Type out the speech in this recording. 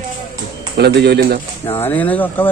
നിങ്ങളെന്ത് ജോലി എന്താ? ഞാനിങ്ങനെ കക്ക.